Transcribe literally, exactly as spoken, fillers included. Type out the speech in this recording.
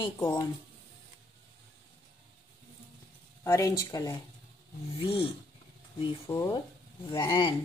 Unicorn. Orange color. V. V for van.